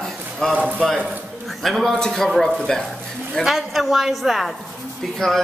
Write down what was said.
But I'm about to cover up the back. And why is that? Because.